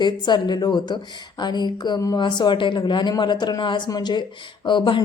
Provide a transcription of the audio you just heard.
तेच चाललेलं होतं आणि असं वाटायला लागलं. आणि मला तर ना आज म्हणजे भांडी.